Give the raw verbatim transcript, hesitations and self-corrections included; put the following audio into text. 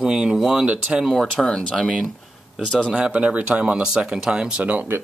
Between one to ten more turns. I mean, this doesn't happen every time on the second time, so don't get